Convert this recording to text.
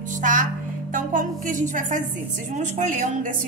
tá? Então, como que a gente vai fazer? Vocês vão escolher um desses